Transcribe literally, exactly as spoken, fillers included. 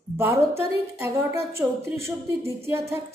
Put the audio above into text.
বারো তারিখ এগারোটা চৌত্রিশ অবধি দ্বিতীয়া থাকছে।